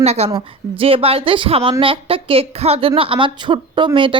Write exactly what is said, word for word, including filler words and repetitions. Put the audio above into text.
না কেন, যে বাড়িতে সামান্য একটা কেক খাওয়ার জন্য আমার ছোট্ট মেয়েটা।